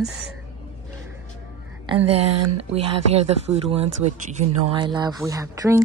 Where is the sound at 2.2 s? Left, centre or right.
Right.